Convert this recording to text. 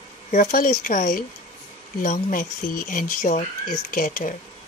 Ruffle style, long maxi and short skater.